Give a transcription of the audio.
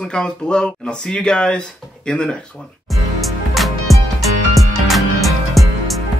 In the comments below, and I'll see you guys in the next one.